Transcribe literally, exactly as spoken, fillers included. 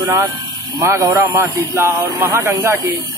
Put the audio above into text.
माँ गौरा, माँ शीतला और महागंगा के।